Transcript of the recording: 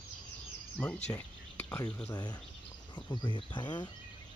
Muntjac over there, probably a pair.